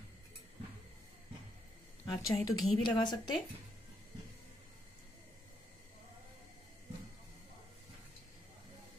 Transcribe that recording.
आप चाहें तो घी भी लगा सकते हैं।